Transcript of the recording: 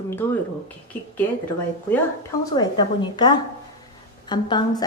도 이렇게 깊게 들어가 있고요. 평수가 있다 보니까 안방.